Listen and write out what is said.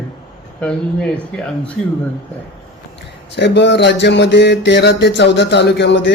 करू नये अशी आमची भूमिका आहे. साहेब, राज्यामध्ये 13 ते 14 तालुक्यामध्ये.